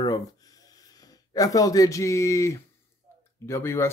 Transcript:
Of FLDigi, WS.